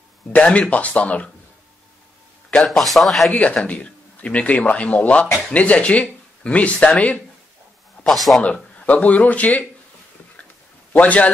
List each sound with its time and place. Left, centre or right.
0.3 s speech: left
2.5 s a man's voice: centre
3.3 s speech: left
8.0 s speech: centre
8.8 s speech: left
10.9 s a man's voice: left